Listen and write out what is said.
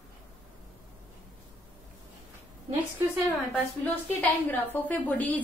Next question है हमारे पास, velocity time graph of a body.